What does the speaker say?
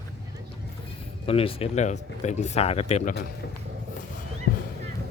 ตอนนี้เสร็จแล้วเต็มสาก็เต็มแล้วครับ